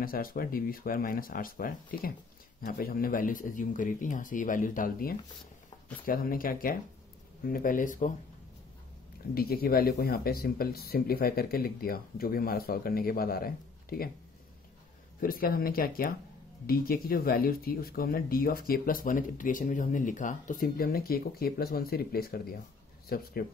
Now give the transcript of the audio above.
R square, dB square minus R square, ठीक है। यहाँ पे जो हमने वैल्यूज एज्यूम करी थी, यहाँ से ये वैल्यूज डाल दी हैं। उसके बाद हमने क्या किया है, हमने पहले इसको dk की वैल्यू को यहाँ पे सिंप्लीफाई करके लिख दिया, जो भी हमारा सॉल्व करने के बाद आ रहा है, ठीक है। फिर उसके बाद हमने क्या किया, dk की जो वैल्यूज थी उसको हमने d of k plus 1 iteration में जो हमने लिखा, तो सिंपली हमने k को k plus 1 से रिप्लेस कर दिया सबस्क्रिप्ट।